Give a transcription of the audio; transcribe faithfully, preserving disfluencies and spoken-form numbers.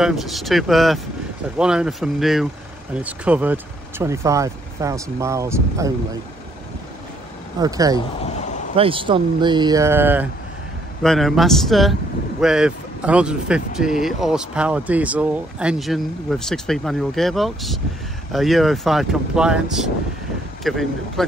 It's two berth, it's had one owner from new, and it's covered twenty-five thousand miles only. Okay, based on the uh, Renault Master with an hundred and fifty horsepower diesel engine with six-speed manual gearbox, uh, Euro five compliance, giving plenty